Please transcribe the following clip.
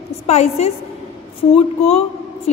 Spices food को।